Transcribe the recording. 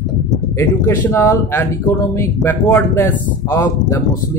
Educational and economic backwardness of the Muslim.